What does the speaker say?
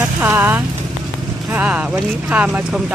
นะคะ ค่ะ วันนี้พามาชม